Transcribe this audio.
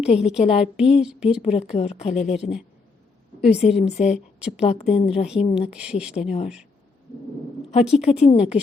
Tehlikeler bir bir bırakıyor kalelerini. Üzerimize çıplaklığın rahim nakışı işleniyor. Hakikatin nakışı.